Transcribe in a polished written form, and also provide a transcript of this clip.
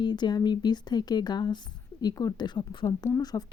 যে আমি বীজ থেকে গাছ করতে সম্পূর্ণ সব।